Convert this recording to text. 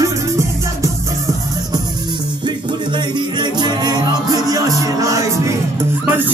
Big booty lady, AKA I'm pretty she likes me.